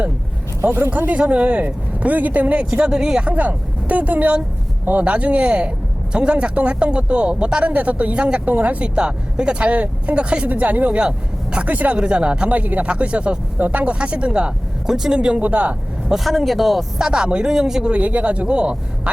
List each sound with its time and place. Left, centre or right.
0.9 s speech: right
1.2 s speech: right
3.2 s speech: right
9.0 s speech: centre
11.9 s speech: centre
15.4 s speech: right
16.2 s speech: centre
17.0 s speech: centre
17.9 s speech: right